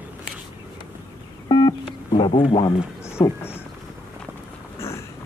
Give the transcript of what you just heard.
Level 1, 6.